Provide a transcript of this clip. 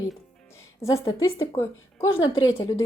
За статистикою, кожна третя людина.